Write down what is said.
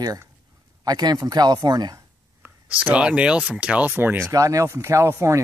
Here. I came from California. Scott Nail from California. Scott Nail from California.